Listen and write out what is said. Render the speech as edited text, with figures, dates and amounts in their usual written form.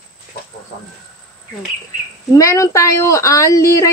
Meron tayong only.